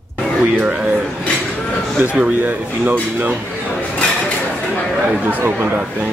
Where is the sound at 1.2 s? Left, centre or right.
Centre.